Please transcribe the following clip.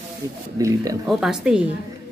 Dilihat. Oh pasti.